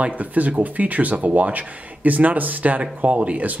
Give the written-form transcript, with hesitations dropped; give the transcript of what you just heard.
Like the physical features of a watch, is not a static quality as